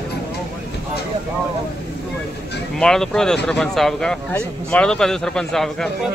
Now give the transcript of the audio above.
माड़ा तो प्रो सरपंच साहब का, माड़ा तो पहले सरपंच साहब का।